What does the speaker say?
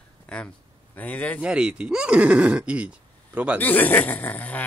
Nem. Mindegy. Nyerít így. Így. Próbáld meg.